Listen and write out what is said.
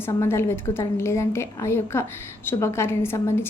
సంబంధాలు వెతుకుతారని, లేదంటే ఆ యొక్క శుభకార్యానికి సంబంధించి.